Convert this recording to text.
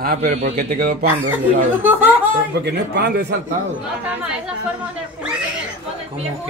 Ah, pero ¿por qué te quedó pando ese lado? Porque no es pando, es saltado. No, cama, es la forma de como que pone el pie.